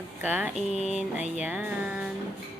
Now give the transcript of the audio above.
Kain, ayan.